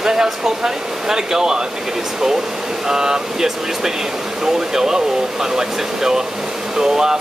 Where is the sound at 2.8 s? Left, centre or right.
Centre.